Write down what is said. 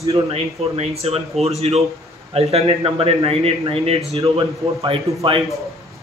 0949740। Alternate number है 9898014525।